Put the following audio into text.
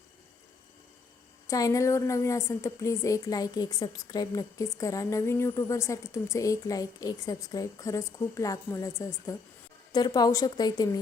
चॅनलवर नवीन असेल तर प्लीज एक लाईक, एक सबस्क्राईब नक्कीच करा. नवीन यूट्यूबरसाठी तुमचं एक लाईक, एक सबस्क्राईब खरंच खूप लाख मोलाचं असतं. तर पाहू शकता इथे मी.